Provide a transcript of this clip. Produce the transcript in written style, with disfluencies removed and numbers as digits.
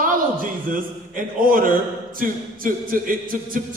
Follow Jesus in order to